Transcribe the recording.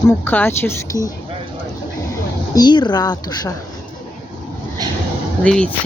Мукачевський і ратуша. Дивіться.